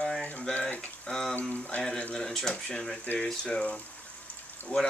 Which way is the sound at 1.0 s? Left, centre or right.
Centre.